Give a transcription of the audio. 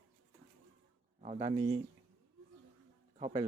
เอาด้านนี้ เข้าไป